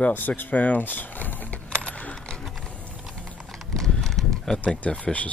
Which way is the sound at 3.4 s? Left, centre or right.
Centre.